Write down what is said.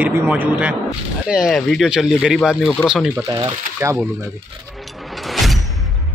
भी मौजूद हैं। अरे वीडियो चल रही है, गरीब आदमी को क्रोसो नहीं पता यार, क्या बोलूँ मैं अभी।